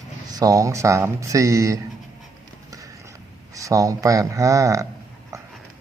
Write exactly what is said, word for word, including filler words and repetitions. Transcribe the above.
สองสามสี่ สองแปดห้า